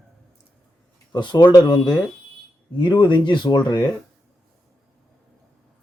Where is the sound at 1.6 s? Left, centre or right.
Left.